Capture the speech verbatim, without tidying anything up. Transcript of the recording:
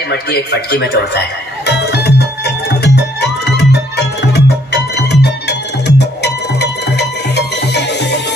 मटकी एक फटकी में तोड़ता है।